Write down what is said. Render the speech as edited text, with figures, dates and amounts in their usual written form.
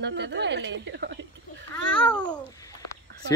¿No te duele? Sí.